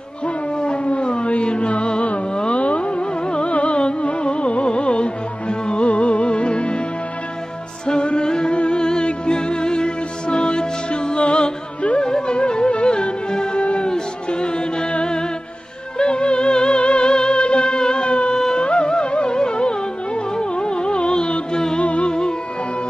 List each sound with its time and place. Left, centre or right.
0.6 s music: left
7.8 s music: left
13.6 s music: left
13.8 s music: left
21.7 s music: left